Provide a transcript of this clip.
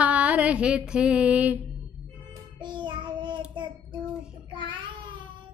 रहे थे।